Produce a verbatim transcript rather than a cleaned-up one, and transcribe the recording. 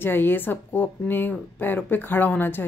चाहिए, सबको अपने पैरों पे खड़ा होना चाहिए।